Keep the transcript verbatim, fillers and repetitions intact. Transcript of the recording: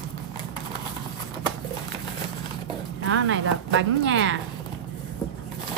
Đó, này là bánh nha.